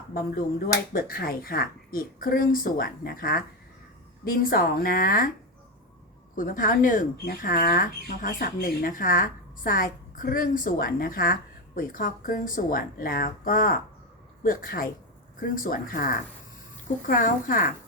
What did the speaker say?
บำรุงด้วยเปลือกไข่ค่ะ อีกครึ่งส่วนนะคะ ดิน2นะ ขุยมะพร้าว1นะคะมะพร้าวสับ1นะคะทรายครึ่งส่วนนะคะ ปุ๋ยคอกครึ่งส่วนแล้วก็เปลือกไข่ครึ่งส่วนค่ะคลุกเคล้าค่ะ